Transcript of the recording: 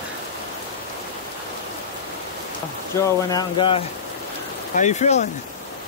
Joe went out and got, how you feeling?